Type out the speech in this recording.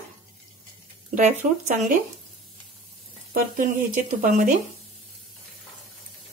Dry fruit चांगले परतून घ्यायचे तुपामध्ये.